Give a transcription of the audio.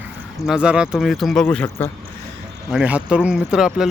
नजारा तुम्ही इथून बघू शकता. आणि हा तरुण मित्र आपल्याला.